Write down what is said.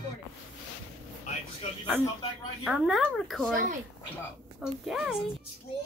I'm not recording. Okay.